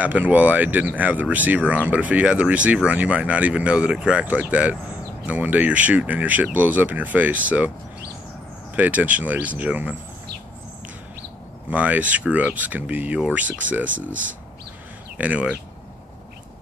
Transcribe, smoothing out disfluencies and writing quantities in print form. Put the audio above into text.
Happened while I didn't have the receiver on, but if you had the receiver on, you might not even know that it cracked like that. And then one day you're shooting and your shit blows up in your face. So pay attention, ladies and gentlemen. My screw-ups can be your successes. Anyway.